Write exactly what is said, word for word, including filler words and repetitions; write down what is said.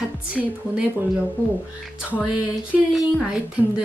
같이 보내보려고 저의 힐링 아이템들.